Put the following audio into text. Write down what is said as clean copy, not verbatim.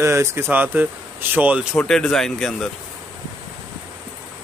इसके साथ शॉल छोटे डिज़ाइन के अंदर।